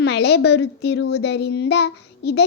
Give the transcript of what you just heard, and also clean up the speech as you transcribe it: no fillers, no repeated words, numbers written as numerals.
ಮಳೆ ಬರುತ್ತಿರುವುದರಿಂದ.